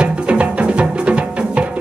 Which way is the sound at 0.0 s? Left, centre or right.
Right.